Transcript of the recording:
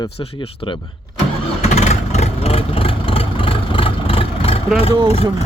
Все ж є, що треба. Давайте продовжимо.